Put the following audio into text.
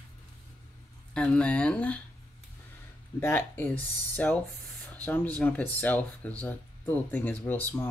And then that is self. So I'm just gonna put self because that little thing is real small.